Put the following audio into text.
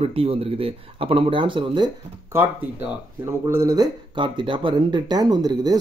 D வந்திருக்குது. அப்போ நம்மளுடைய ஆன்சர் வந்து காட் தீட்டா. நமக்குள்ளது என்னது? God theta. அப்போ ரெண்டு டேன் வந்துருக்குது.